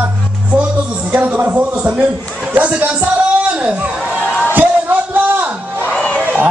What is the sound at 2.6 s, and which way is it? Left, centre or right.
Music, right.